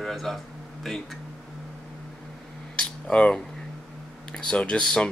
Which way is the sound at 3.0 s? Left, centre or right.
Centre.